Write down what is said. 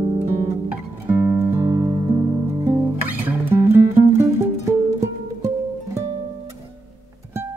(no speech)